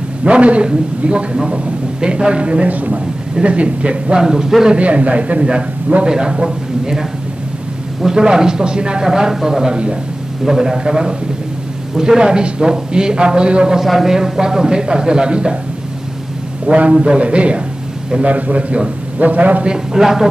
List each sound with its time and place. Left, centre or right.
0.2 s a man's voice: right
4.7 s a man's voice: right
13.7 s speech: centre
16.6 s a man's voice: right
19.9 s speech: centre